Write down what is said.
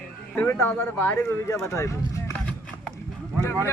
വിട്ട് അവസാനം ഭാര്യ ഉപയോഗിക്കാൻ പറ്റായി.